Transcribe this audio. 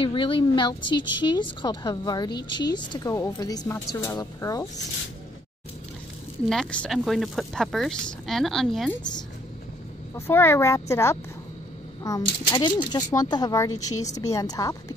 A really melty cheese called Havarti cheese to go over these mozzarella pearls. Next, I'm going to put peppers and onions. Before I wrapped it up, I didn't just want the Havarti cheese to be on top.